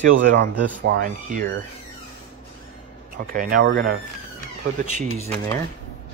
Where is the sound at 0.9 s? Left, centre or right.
Right.